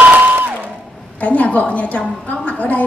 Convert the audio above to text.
Cả nhà vợ nhà chồng có mặt ở đây.